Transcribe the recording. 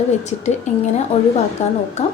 വെച്ചിട്ട് എങ്ങനെ ഒഴിവാക്കാൻ നോക്കാം.